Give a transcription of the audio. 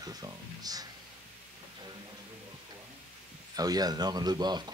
Microphones. Oh yeah, the Norman Luboff.